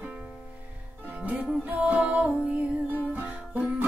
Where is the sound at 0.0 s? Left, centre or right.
Centre.